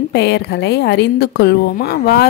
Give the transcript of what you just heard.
பெயர்களை அறிந்து கொள்வோமா?